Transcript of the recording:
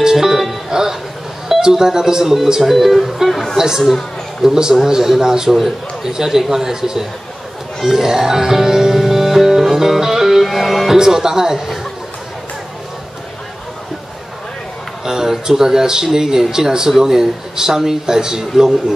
传人啊，祝大家都是龙的传人，爱死你！有没有什么话想跟大家说的？元宵节快乐，谢谢。耶！鼓手大海。祝大家新的一年，既然是龙年，啥物代志拢。